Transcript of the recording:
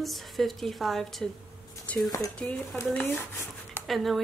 55 to 250, I believe. And then we